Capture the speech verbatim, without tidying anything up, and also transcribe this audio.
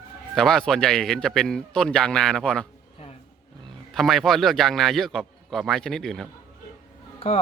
แต่ว่าส่วนใหญ่เห็นจะเป็นต้นยางนานะพ่อเนาะ ครับ ทำไมพ่อเลือกยางนาเยอะกว่ากว่าไม้ชนิดอื่นครับ ก็